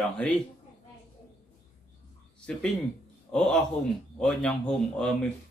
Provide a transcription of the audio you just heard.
Arih. Sư apinh, ơ oh Hùng, ơ 'nhŏng Hùng, ơ mih.